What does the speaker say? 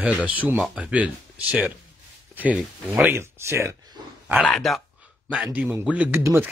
هذا السومه هبال، سعر ثاني مريض، سعر رعده، ما عندي ما نقول لك قد ما.